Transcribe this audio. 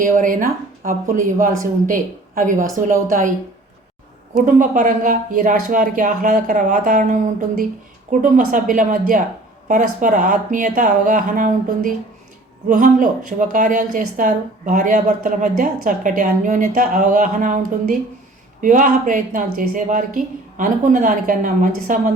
ఎవరైనా అప్పులు ఇవ్వాల్సి ఉంటే అవి వసూలవుతాయి. కుటుంబ పరంగా ఈ రాశి వారికి ఆహ్లాదకర వాతావరణం ఉంటుంది. కుటుంబ సభ్యుల మధ్య పరస్పర ఆత్మీయత, అవగాహన ఉంటుంది. గృహంలో శుభకార్యాలు చేస్తారు. భార్యాభర్తల మధ్య చక్కటి అన్యోన్యత, అవగాహన ఉంటుంది. వివాహ ప్రయత్నాలు చేసేవారికి అనుకున్న దానికన్నా మంచి సంబంధం.